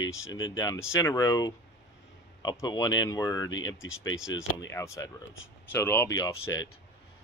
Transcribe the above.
And then down the center row, I'll put one in where the empty space is on the outside rows. So it'll all be offset.